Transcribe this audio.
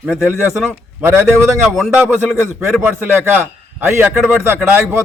మేము తెలియజేస్తున్నాం. మరి అదేవిధంగా ఉండా బస్సులకు పేరు పరచలేక అవి ఎక్కడ పడితే అక్కడ ఆగిపోతున్నాయి.